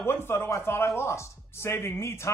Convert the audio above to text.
One photo I thought I lost, saving me time.